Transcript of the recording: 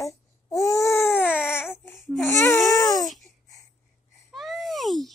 Hi.